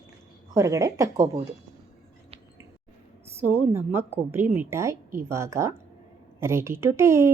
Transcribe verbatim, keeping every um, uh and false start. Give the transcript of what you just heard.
ಹೊರಗಡೆ ತಕ್ಕೋಬೋದು. ಸೊ ನಮ್ಮ ಕೊಬ್ಬರಿ ಮಿಠಾಯಿ ಇವಾಗ ready to take.